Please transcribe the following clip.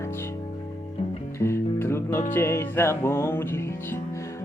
Trudno gdzieś zabłądzić.